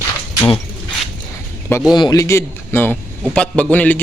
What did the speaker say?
Oh. Bago mo ligid, no. Upat bago ni ligid.